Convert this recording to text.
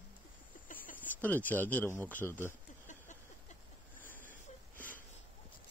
Sprycia, nie rób mu krzywdy.